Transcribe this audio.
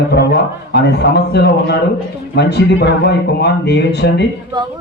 ప్రభా అనే సమస్యలో ఉన్నాడు. మంచిది ప్రభా, ఈ కుమారుని దీవించండి.